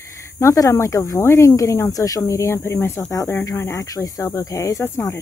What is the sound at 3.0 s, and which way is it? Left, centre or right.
Speech, left.